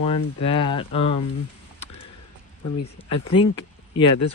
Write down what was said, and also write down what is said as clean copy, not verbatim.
One that, let me see. I think, yeah, this